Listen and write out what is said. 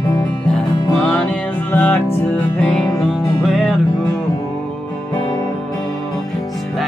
Line one is locked up, ain't nowhere to go. So.